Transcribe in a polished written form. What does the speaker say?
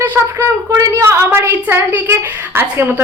Subscribe করে নিও আমার এই চ্যানেলটিকে। আজকের মতো।